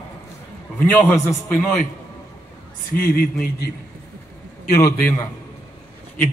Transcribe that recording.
В нього за спиною свій рідний дім і родина. І